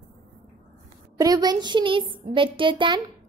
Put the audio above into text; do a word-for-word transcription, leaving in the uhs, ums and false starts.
Prevention is better than